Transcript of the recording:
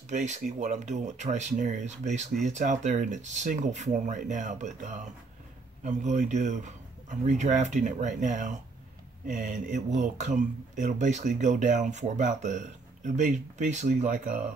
Basically what I'm doing with Tri-Scenario is basically it's out there in its single form right now, but I'm redrafting it right now, and it will come, it'll basically go down for about it'll be basically like a